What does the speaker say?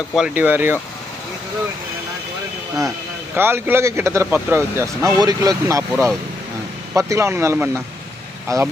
Quality வேறையும். கால் கிலோக்கு கிட்டத்தட்ட 10 ரூபா வித்தியாசம்னா ஒரு கிலோக்கு 40 ரூபா ஆகுது. 10 கிலோ ஆன நிலமை என்ன? அது.